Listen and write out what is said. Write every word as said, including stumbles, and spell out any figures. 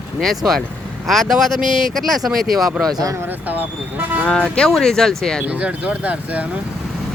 નેસવાડ. આ દવા તમે કેટલા સમયથી વાપરો છો? ત્રણ વર્ષથી વાપરું છું. અ, કેવું રિઝલ્ટ છે એનું? રિઝલ્ટ જોરદાર છે આનું.